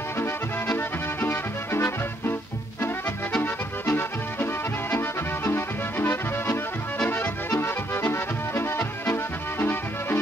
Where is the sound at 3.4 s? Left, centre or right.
Left.